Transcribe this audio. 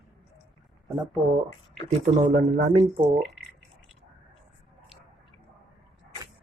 Ano po, ititinola na namin po.